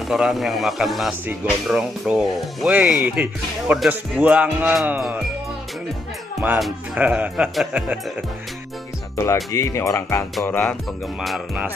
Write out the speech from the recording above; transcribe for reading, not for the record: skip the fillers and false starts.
Kantoran yang makan nasi gondrong tuh, wih, pedes banget, mantap. Satu lagi ini orang kantoran penggemar nasi.